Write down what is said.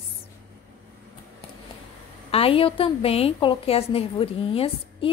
Aí eu também coloquei as nervurinhas e